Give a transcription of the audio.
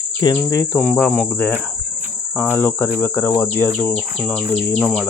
ಕೆಂದಿ ತುಂಬ ಮುಗ್ದೆ. ಹಾಲು ಕರಿಬೇಕಾದ್ರೆ ಒದೆಯೋದು ಇನ್ನೊಂದು ಏನೂ ಮಾಡಲ್ಲ.